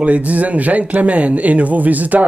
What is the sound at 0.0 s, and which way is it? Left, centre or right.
Speech, right.